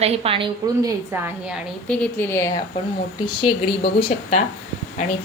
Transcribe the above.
हे पाणी उकळून घ्यायचं आहे आणि इथे घेतलेली आहे आपण मोठी शेगडी, बघू शकता. आणि.